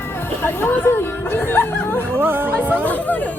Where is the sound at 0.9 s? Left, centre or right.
Left.